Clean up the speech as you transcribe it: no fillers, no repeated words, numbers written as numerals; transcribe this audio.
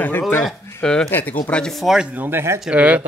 Então, tem que comprar de Ford, não derrete, né?